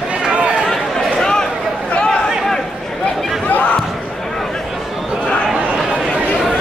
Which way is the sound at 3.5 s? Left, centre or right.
Left.